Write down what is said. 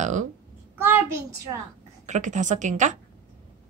다음. Garbage truck. 그렇게 다섯 개인가?